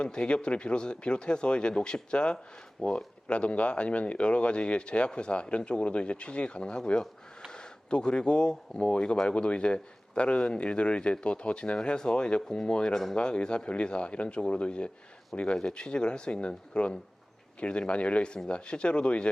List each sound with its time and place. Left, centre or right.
0.0 s speech: centre